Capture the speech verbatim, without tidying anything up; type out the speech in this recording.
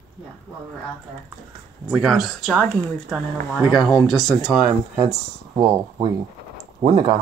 Yeah, while we were out there. It's the We got first jogging we've done in a while. We got home just in time. Hence, well, we wouldn't have got